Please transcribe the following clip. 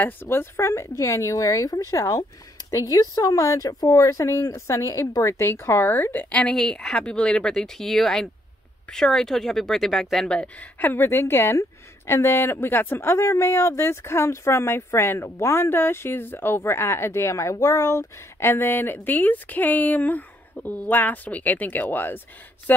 This was from January from Shell. Thank you so much for sending Sunnei a birthday card and a happy belated birthday to you. I'm sure I told you happy birthday back then, but happy birthday again. And then we got some other mail. This comes from my friend Wanda. She's over at A Day in My World. And then these came last week, I think it was.